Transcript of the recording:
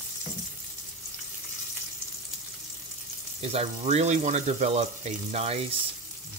Is I really want to develop a nice,